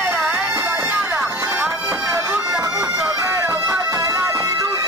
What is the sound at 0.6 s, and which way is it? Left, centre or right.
Music, right.